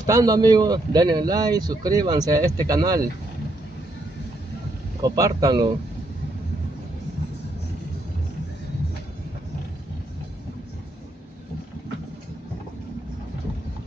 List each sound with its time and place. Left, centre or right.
0.0 s speech: centre
5.0 s speech: centre